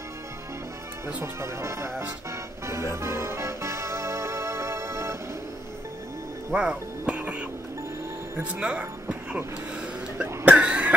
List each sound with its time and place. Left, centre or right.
1.0 s speech: right
2.6 s music: right
6.5 s speech: centre
10.4 s cough: centre